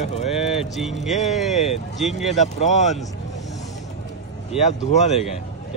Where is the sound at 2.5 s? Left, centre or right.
Left.